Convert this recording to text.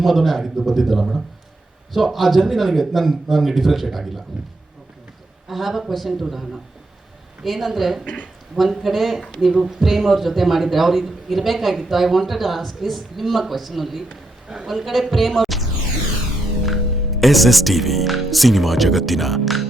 ಸಿನಿಮಾದನೇ ಆಗಿದ್ದು ಬಂದಿದ್ದಲ್ಲ madam. So ಆ ಜರ್ನಿ ನನಗೆ ಡಿಫ್ರೆನ್ಶಿಯೇಟ್ ಆಗಿಲ್ಲ. I have a question to Rana. ಏನಂದರೆ, ಒಂದು ಕಡೆ ನೀವು ಪ್ರೇಮ್ ಅವ್ರ ಜೊತೆ ಮಾಡಿದ್ರೆ, ಅವ್ರು ಇದು ಇರಬೇಕಾಗಿತ್ತು. I wanted ask is ನಿಮ್ಮ ಕ್ವಶನಲ್ಲಿ ಒಂದು ಕಡೆ ಪ್ರೇಮ್ ಅವ್ರ SSTV cinema ಜಗತ್ತಿನ.